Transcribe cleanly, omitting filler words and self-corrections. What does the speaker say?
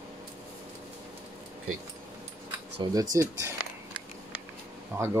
Okay. So that's it. Nakagawa.